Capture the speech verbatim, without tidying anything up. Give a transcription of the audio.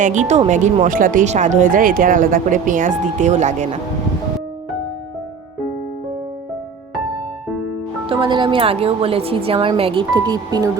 Maggi তো ম্যাগির মশলাতেই স্বাদ হয়ে যায়, এতে আর আলাদা করে পেঁয়াজ দিতেও লাগে না। তোমাদের আমি আগেও বলেছি যে আমার ম্যাগির থেকে ইপ্পি নুডলস।